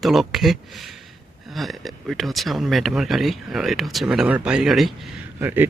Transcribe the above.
লক্ষ্যে। ওইটা হচ্ছে আমার ম্যাডামের গাড়ি, আর এটা হচ্ছে ম্যাডামের বাইরের গাড়ি। আর।